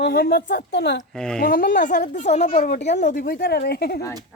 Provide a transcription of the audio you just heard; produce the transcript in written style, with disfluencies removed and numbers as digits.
মোহাম্মদ সাত্তো না। হ্যাঁ। মোহাম্মদ নাসারের তো সোনা বরবটিয়া নদী বইতারা রে।